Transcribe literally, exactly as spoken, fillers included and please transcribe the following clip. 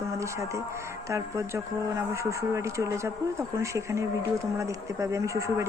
তোমাদের সাথে। তারপর যখন আমার শ্বশুরবাড়ি চলে যাব, তখন সেখানের ভিডিও তোমরা দেখতে পাবে। আমি শ্বশুরবাড়ি।